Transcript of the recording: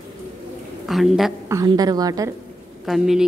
Under water.